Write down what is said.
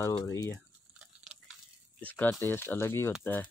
हो रही है। इसका टेस्ट अलग ही होता है।